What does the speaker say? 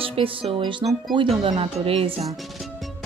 As pessoas não cuidam da natureza?